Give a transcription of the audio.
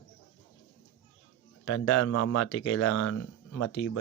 Tandaan mga mati, kailangan matibay.